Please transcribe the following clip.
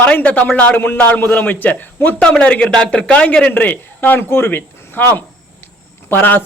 மறைந்த தமிழ்நாடு முன்னாள் முதலமைச்சர் முத்தமிழறிஞர் டாக்டர் கலைஞர் என்றே நான் கூறுவேன். ஆம், பராச.